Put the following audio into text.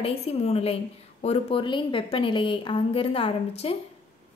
கடைசி 3 லைன் ஒரு பொருளின் வெப்பநிலையை அங்கிருந்து ஆரம்பித்து.